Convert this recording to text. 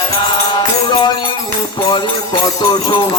মুরলীর উপরে কত শোভা।